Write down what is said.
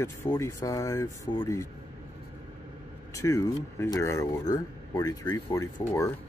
Got 45, 42. These are out of order. 43, 44.